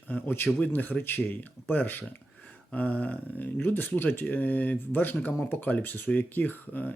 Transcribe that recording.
Очевидних речей. Перше, люди служать вершникам апокаліпсису, яких